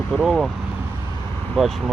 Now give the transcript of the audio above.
Суперово. Бачимо.